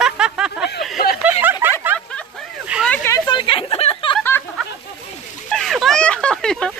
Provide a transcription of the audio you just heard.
Cancel, cancel.